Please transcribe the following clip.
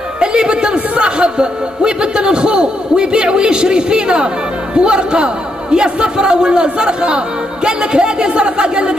اللي يبدل الصاحب ويبدل الخو ويبيع ويشري فينا بورقة، يا صفرة ولا زرقاء. قال لك هذه زرقاء، قال لك.